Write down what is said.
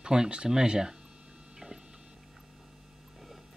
Points to measure.